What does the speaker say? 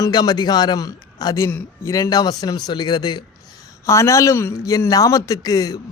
4ஆம் அதிகாரம் அதன் 2ஆம் வசனம் சொல்கிறது, ஆனாலும் என் நாமத்துக்கு